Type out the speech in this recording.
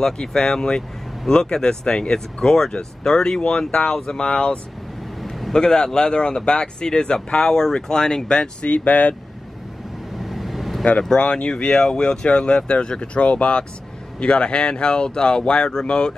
Lucky family. Look at this thing. It's gorgeous. 31,000 miles. Look at that leather on the back seat. Is a power reclining bench seat bed. Got a Braun UVL wheelchair lift. There's your control box. You got a handheld wired remote.